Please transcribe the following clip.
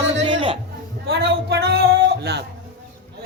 ઉપાડો ઉપાડો.